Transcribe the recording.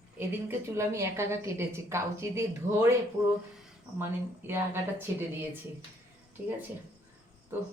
এদিনকে চুল আমি একা একা কেটেছি, কাউচি দিয়ে ধরে পুরো মানে আগাটা ছেটে দিয়েছি, ঠিক আছে। তো।